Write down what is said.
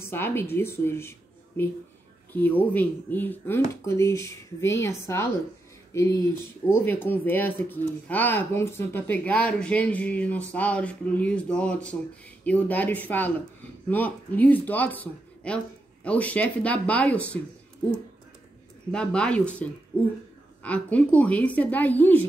Sabe disso, eles que ouvem e antes, quando eles veem a sala, eles ouvem a conversa que vamos tentar pegar os genes de dinossauros para o Lewis Dodgson. E o Darius fala: no, Lewis Dodgson é o chefe da Biosyn, a concorrência da InGen.